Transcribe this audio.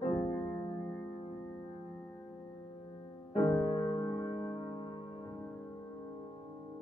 (no speech)